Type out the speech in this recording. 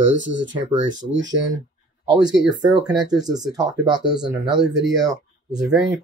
So this is a temporary solution. Always get your ferrule connectors, as I talked about those in another video. Those are very